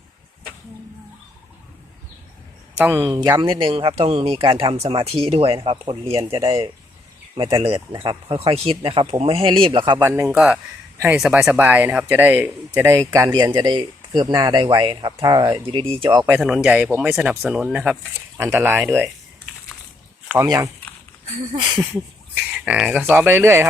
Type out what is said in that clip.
ต้องย้ำนิดนึงครับ ต้องมีการทำสมาธิด้วยนะครับคนเรียนจะได้ ไม่เตลิดนะครับ ค่อยๆคิดนะครับ ผมไม่ให้รีบหรอกครับ วันหนึ่งก็ให้สบายๆนะครับ จะได้การเรียนจะได้คืบหน้าได้ไวนะครับ ถ้าอยู่ดีๆจะออกไปถนนใหญ่ ผมไม่สนับสนุนนะครับ อันตรายด้วย พร้อมยัง ก็ซ้อมไปเรื่อยๆครับ